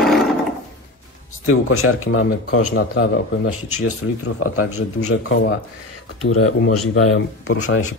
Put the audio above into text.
Z tyłu kosiarki mamy kosz na trawę o pojemności 30 litrów, a także duże koła, które umożliwiają poruszanie się.